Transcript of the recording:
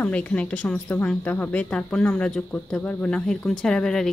আমরা এখানে একটা সমস্ত ভাঙতে হবে, তারপর না আমরা যোগ করতে পারবো না, এরকম ছেঁড়া বেড়া।